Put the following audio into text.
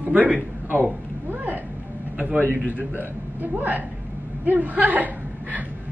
Oh, baby. Oh. What? I thought you just did that. Did what? Did what?